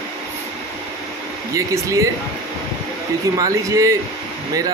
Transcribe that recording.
ये किस लिए? क्योंकि मान लीजिए मेरा